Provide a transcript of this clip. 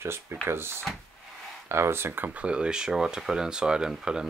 Just because I wasn't completely sure what to put in, so I didn't put in